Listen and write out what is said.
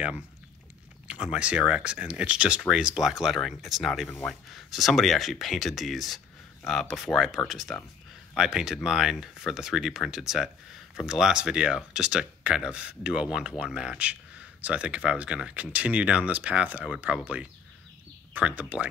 On my CRX, and it's just raised black lettering. It's not even white. So somebody actually painted these before I purchased them. I painted mine for the 3D printed set from the last video just to kind of do a one-to-one match. So I think if I was going to continue down this path, I would probably print the blank.